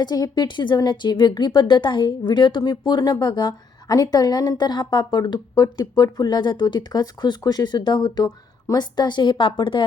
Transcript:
हे पीठ शिजवण्याची वेगळी पद्धत आहे. व्हिडिओ तुम्ही पूर्ण बघा. आणि तळल्यानंतर हा पापड दुप्पट तिप्पट फुलला जातो, तितकाच खुसखुशीतसुद्धा होतो. मस्त असे हे पापड तयार.